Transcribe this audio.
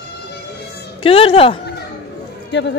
किधर था? क्या पता।